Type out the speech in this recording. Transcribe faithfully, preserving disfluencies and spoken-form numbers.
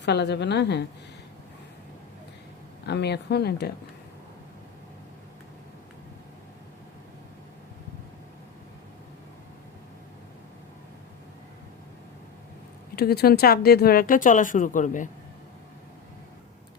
ফেলা যাবে না। হ্যাঁ, আমি এখন এটা একটু কিছুক্ষণ চাপ দিয়ে ধরে রাখলে চলা শুরু করবে।